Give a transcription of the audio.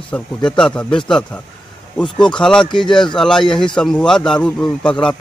सबको देता था, बेचता था। उसको खला की जय साला यही शंभुआ दारू पकड़ा।